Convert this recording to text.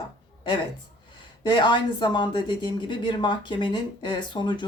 Evet. Ve aynı zamanda dediğim gibi bir mahkemenin sonucu.